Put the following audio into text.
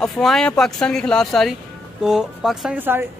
अफवाहें हैं पाकिस्तान के ख़िलाफ़ सारी। तो पाकिस्तान के सारे।